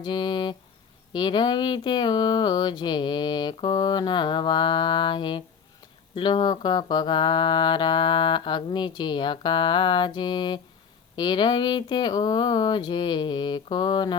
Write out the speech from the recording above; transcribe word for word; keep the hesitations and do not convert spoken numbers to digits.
इरविते ओझे कोण वाहे. लोह पगारा अग्नीचिया काजे, इरविते ओझे कोण.